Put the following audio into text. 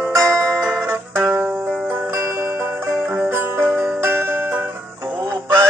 Kupa.